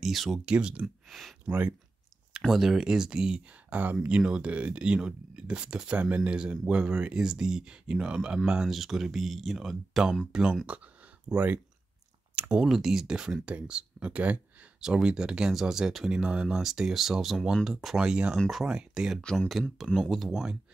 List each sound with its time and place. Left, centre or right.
0.0 s speech: centre
0.5 s speech: centre
1.0 s a sound: centre
1.4 s speech: centre
2.3 s speech: centre
8.6 s speech: centre
10.7 s speech: centre
12.6 s speech: centre; by 14.7 s right
14.8 s speech: centre
19.3 s speech: centre